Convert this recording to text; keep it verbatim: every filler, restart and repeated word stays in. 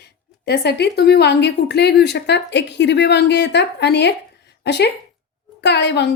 त्यासाठी तुम्ही वांगे कुठलेही घेऊ शकतात. एक हिरवे वांगे येतात आणि एक असे काळे वांगे.